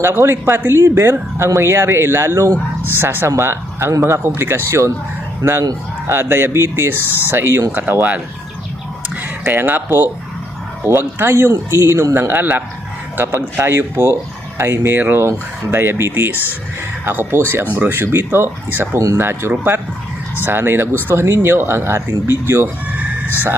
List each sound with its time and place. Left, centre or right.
0.0 s speech: right
6.1 s speech: right
9.0 s a sound: right
10.8 s speech: right
12.3 s speech: right